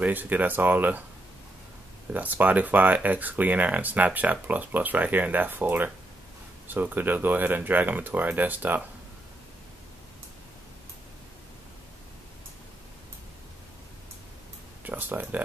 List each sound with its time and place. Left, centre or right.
0.0 s speech: right
2.1 s speech: right
14.9 s speech: right